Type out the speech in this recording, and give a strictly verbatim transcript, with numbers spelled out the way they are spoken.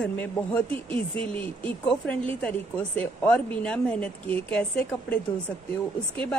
घर में बहुत ही easily eco friendly तरीकों से और बिना मेहनत किए कैसे कपड़े धो सकते हो उसके बारे।